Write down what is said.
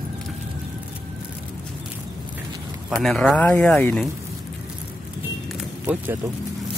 Panen raya ini. Oh, jatuh.